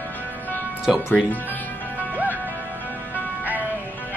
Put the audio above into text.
So pretty.